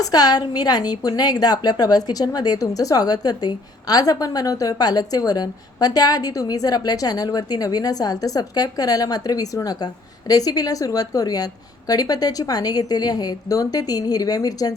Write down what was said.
नमस्कार, मी राणी पुन्हा एकदा आपल्या प्रभास किचनमध्ये तुमचं स्वागत करते. आज आपण बनवतोय पालकचे वरण. पण त्याआधी तुम्ही जर आपल्या चॅनलवरती नवीन असाल तर सबस्क्राईब करायला मात्र विसरू नका. रेसिपीला सुरुवात करूयात. कढीपत्त्याची पाने घेतलेली आहेत, 2 ते 3 हिरव्या मिरच्यांचे.